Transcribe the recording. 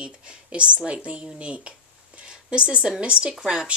Is slightly unique. This is a Mystic Rapture.